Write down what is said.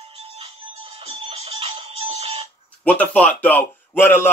What the fuck though? Where the love?